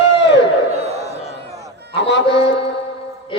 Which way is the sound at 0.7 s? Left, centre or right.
Right.